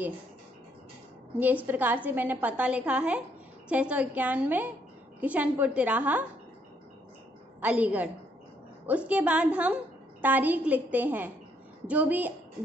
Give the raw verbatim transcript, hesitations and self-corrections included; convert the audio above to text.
ये इस प्रकार से मैंने पता लिखा है, छः सौ इक्यानवे किशनपुर तिराहा, अलीगढ़। उसके बाद हम तारीख लिखते हैं, जो भी।